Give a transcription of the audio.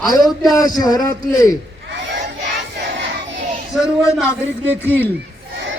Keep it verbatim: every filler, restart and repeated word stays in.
अयोध्या शहरातले सर्व नागरिक देखील.